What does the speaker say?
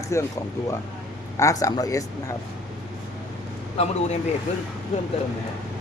เครื่องของตัว ARC 300S นะครับ เรามาดูnameplate เพิ่มเติมนะครับ